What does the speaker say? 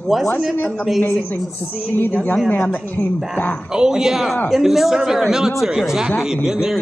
Wasn't it amazing to see the young man that came back? Oh, yeah. In the military. Military, exactly. He'd been there.